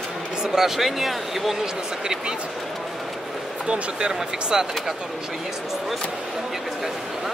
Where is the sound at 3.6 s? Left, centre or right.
Right.